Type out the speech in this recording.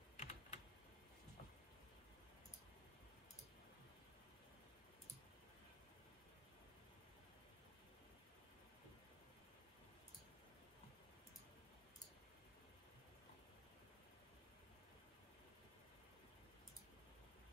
(no speech)